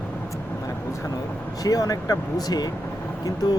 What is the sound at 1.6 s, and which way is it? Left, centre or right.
Speech, left.